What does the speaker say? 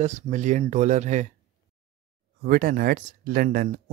10 million dollar है। Witton Heights, London.